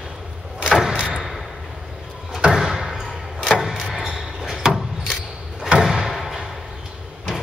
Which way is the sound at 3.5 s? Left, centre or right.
Centre.